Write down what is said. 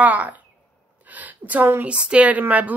Tony stared in my blue